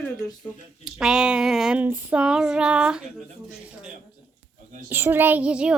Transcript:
Sonra şuraya giriyoruz.